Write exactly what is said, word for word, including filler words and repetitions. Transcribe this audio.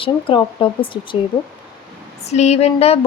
Crop top stitch ചെയ്തു. സ്ലീവിന്റെ.